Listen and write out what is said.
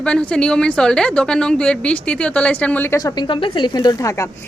হচ্ছে new men's ওয়ার্ল্ডে, দোকান নং 2-20, তৃতীয় তলা, Eastern Mallika shopping complex, Elephant Road, Dhaka.